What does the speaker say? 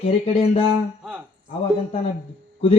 ಕೆರೆ ಕಡೆಯಿಂದ. ಅವಾಗಂತಾನ ಕುದುರೆ.